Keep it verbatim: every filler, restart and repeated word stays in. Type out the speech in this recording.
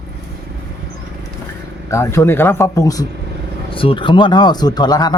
ก็ช่วงนี้กำลังปรับปรุงสูสูตรคำนวณเฮาสูตรถอดรหัส